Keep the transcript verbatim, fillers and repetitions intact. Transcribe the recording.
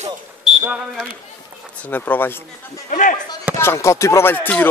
Se ne prova il... Ciancotti prova il tiro.